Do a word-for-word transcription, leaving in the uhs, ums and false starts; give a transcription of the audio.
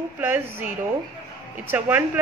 Plus zero, it's a one.